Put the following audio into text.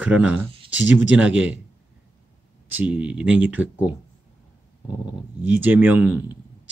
그러나 지지부진하게 진행이 됐고 이재명